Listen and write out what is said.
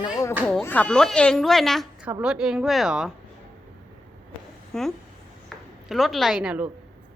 โอ้โห ขับรถเองด้วยนะ ขับรถเองด้วยเหรอ หืม รถอะไรนะลูก?